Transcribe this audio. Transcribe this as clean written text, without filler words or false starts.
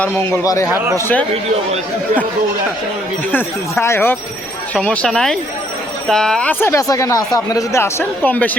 মঙ্গলবার এই হাট বসে। যাই হোক, সমস্যা নাই। তা আছে, বেচা কেনা আছে, আপনারা যদি আসেন কম বেশি।